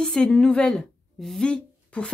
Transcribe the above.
C'est une nouvelle vie pour faire.